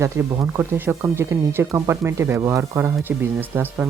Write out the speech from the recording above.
যাত্রী বহন করতে সক্ষম, যেখানে নিচের কম্পার্টমেন্টে ব্যবহার করা হয়েছে বিজনেস ক্লাস।